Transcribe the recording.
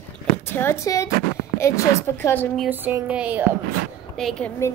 like tilted. It's just because I'm using a like a mini.